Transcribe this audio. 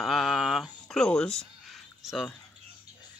Closed. So.